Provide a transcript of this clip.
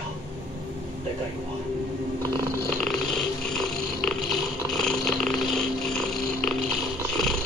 来答应我。